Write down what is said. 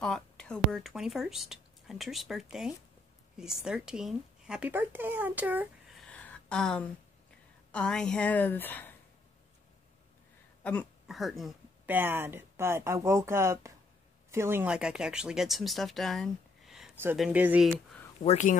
October 21st, Hunter's birthday. He's 13. Happy birthday, Hunter! I'm hurting bad, but I woke up feeling like I could actually get some stuff done. So I've been busy working.